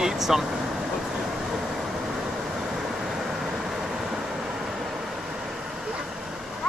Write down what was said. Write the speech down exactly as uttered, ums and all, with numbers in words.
Eat something.